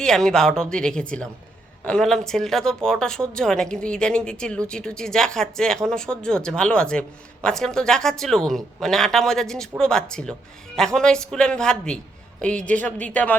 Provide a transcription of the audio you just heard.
আমি 12টা অবধি রেখেছিলাম। আমি ভাবলাম ছেলেটা তো পরোটা সহ্য হয় না, কিন্তু ইদানিং দেখছি লুচি টুচি যা খাচ্ছে এখনও সহ্য হচ্ছে, ভালো আছে। মাঝখানে তো যা খাচ্ছিলো বমি, মানে আটা ময়দার জিনিস পুরো বাদ ছিল। এখনও স্কুলে আমি ভাত দিই, ওই যেসব দিতাম।